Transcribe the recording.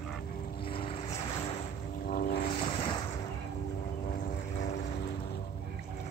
(no speech)